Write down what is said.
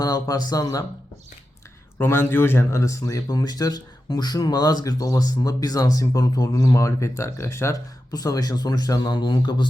Alparslan'la Roman Diyojen arasında yapılmıştır. Muş'un Malazgirt Ovası'nda Bizans İmparatorluğu'nu mağlup etti arkadaşlar. Bu savaşın sonuçlarından Anadolu'nun kapısı